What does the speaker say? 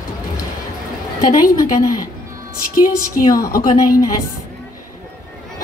ただいまから始球式を行います。